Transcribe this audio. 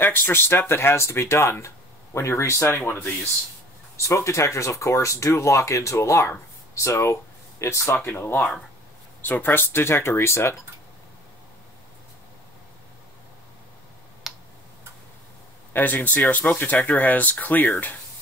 Extra step that has to be done when you're resetting one of these. Smoke detectors, of course, do lock into alarm, so it's stuck in alarm. So press detector reset. As you can see, our smoke detector has cleared.